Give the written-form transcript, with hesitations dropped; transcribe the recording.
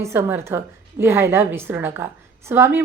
समर्थ लिहायला विसरू नका. स्वामी.